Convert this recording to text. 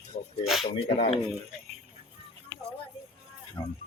โอเคเอาตรงนี้ก็ได้ อืม เอา